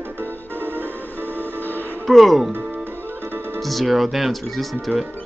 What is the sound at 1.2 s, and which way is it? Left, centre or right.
Music, left.